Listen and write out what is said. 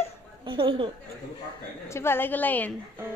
Cepat lagu lain.